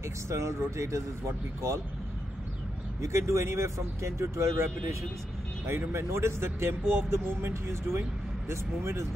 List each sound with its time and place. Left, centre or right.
0.3 s speech: right
3.0 s speech: right
5.7 s speech: right